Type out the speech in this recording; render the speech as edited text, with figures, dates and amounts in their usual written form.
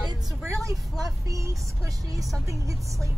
It's really fluffy, squishy, something you could sleep